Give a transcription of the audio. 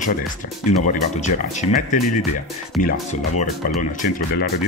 Fascia destra. Il nuovo arrivato Geraci mette lì l'idea. Milazzo lavora il pallone al centro dell'area di